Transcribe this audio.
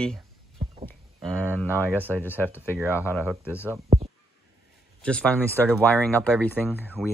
And now I guess I just have to figure out how to hook this up. Just finally started wiring up everything. We